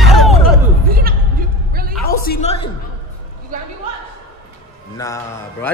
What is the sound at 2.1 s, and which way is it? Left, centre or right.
Speech, left.